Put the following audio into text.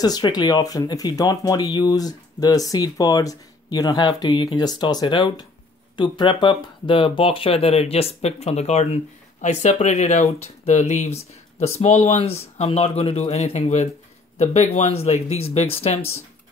This is strictly optional. If you don't want to use the seed pods, you don't have to. You can just toss it out. To prep up the bokchoi that I just picked from the garden, I separated out the leaves. The small ones, I'm not going to do anything with. The big ones, like these big stems,